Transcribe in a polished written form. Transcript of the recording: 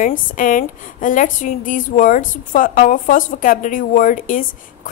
And let's read these words. For our first vocabulary word is.